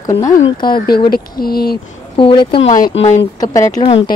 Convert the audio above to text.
ఇంకా దేవుడికి పువ్వులైతే మా ఇంట్లో పెరట్లో ఉంటాయి.